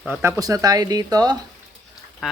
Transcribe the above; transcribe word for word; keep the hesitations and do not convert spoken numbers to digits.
So, tapos na tayo dito.